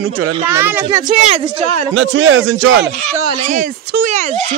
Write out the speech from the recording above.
Ukujola? Dala sina 2 years sijola. Na 2 years nijola? Sijola, yes, 2 years.